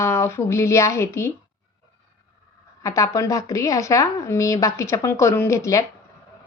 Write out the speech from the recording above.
फुगलेली आहे ती. आता आपण भाकरी अशा मी बाकीच्या पण करून घेतल्यात.